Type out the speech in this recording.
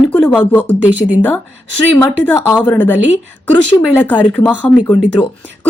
ಅನುಕೂಲವಾಗುವ ಉದ್ದೇಶದಿಂದ ಶ್ರೀ ಮಠದ ಆವರಣದಲ್ಲಿ ಕೃಷಿ ಮೇಳ ಕಾರ್ಯಕ್ರಮ ಹಮ್ಮಿಕೊಂಡಿದ್ರು.